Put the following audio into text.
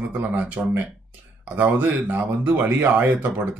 நான் சொன்னேன். அதாவது நான் வந்து வழியை ஆயத்தப்படுத்த.